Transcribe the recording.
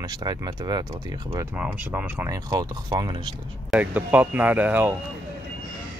In strijd met de wet wat hier gebeurt. Maar Amsterdam is gewoon één grote gevangenis dus. Kijk, de pad naar de hel.